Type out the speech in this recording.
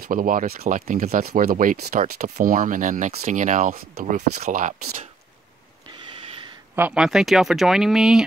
Where the water's collecting, because that's where the weight starts to form, and then next thing you know, the roof is collapsed. Well, I want to thank you all for joining me.